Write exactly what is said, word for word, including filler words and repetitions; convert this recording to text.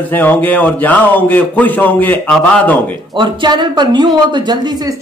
से होंगे और जहां होंगे खुश होंगे, आबाद होंगे। और चैनल पर न्यू हो तो जल्दी से इस।